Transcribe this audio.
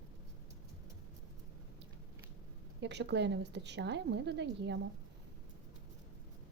Якщо клею не вистачає, ми додаємо.